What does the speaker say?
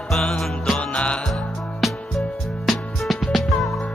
Abandonar.